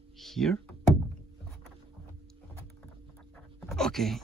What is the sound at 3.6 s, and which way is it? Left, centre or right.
Speech, centre.